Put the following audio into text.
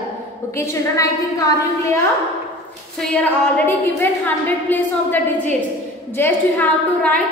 Okay children, I think are you clear? So you are already given 100 place of the digits. Just you have to write.